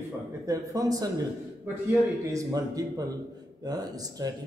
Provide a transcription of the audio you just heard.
Their function will, but here it is multiple stratified.